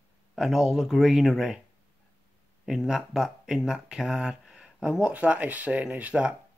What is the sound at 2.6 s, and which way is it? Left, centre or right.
Speech, centre.